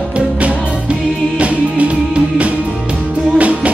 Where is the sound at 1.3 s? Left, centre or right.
Right.